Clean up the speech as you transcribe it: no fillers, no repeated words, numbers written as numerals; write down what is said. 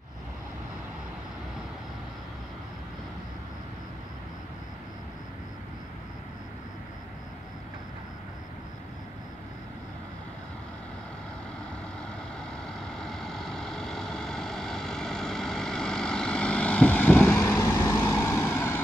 (no speech)